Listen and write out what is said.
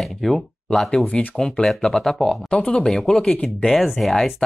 Viu? Lá tem o vídeo completo da plataforma. Então tudo bem, eu coloquei aqui R$ 10, tá?